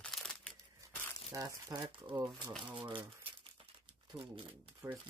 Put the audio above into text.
Last pack of our two first.